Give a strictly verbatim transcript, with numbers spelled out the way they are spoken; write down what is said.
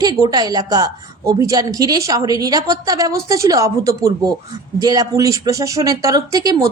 গোটা এলাকা। অভিযান ঘিরে শহরের নিরাপত্তা ব্যবস্থা ছিল অভূতপূর্ব। জেলা পুলিশ প্রশাসনের তরফ থেকে।